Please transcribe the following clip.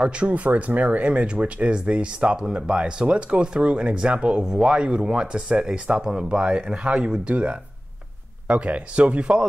Are true for its mirror image, which is the stop limit buy. So let's go through an example of why you would want to set a stop limit buy and how you would do that. Okay, so if you follow